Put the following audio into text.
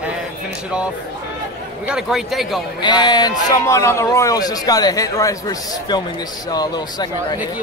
And finish it off. We got a great day going. And someone on the Royals just got a hit right as we're filming this little segment right here. Nicky.